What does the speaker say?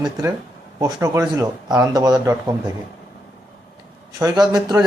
মিত্রের প্রশ্ন করেছিল আনন্দবাজার.com থেকে। সৈকত মিত্র।